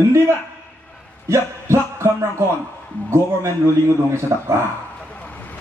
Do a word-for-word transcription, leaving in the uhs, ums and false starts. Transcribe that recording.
Indiba ya plak kamrangkon government ruling dong sa dakka.